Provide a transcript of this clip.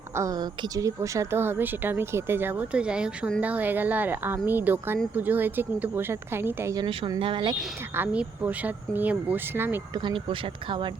খিচুড়ি প্রসাদও হবে, সেটা আমি খেতে যাব। তো যাই হোক, সন্ধ্যা হয়ে গেল আর আমি দোকান পুজো হয়েছে কিন্তু প্রসাদ খাইনি, তাই জন্য সন্ধ্যাবেলায় আমি প্রসাদ নিয়ে বসলাম একটুখানি প্রসাদ খাওয়ার।